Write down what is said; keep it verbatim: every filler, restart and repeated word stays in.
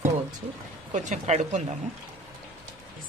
కోవచ్చు. కొంచెం కడుక్కుందాము.